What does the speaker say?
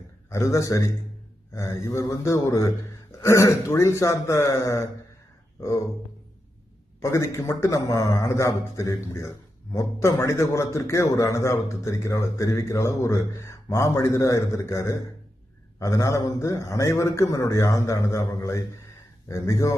அதுதான் சரி. இவர் வந்து ஒரு தொழில் சார்ந்த பகுதிக்கு மட்டும் நம்ம அனுதாபத்தை தெரிவிக்க முடியாது. மொத்த மனித குலத்திற்கே ஒரு அனுதாபத்தை தெரிவிக்கிற அளவு ஒரு மாமனிதராக இருந்திருக்காரு. அதனால வந்து அனைவருக்கும் என்னுடைய ஆழ்ந்த அனுதாபங்களை மிகவும்.